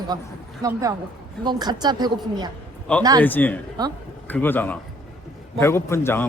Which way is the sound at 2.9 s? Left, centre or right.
Centre.